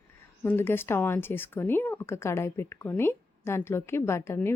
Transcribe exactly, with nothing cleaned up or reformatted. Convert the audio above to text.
ముందుగా stove on చేసుకొని ఒక కడాయి పెట్టుకొని దాంట్లోకి బటర్ని.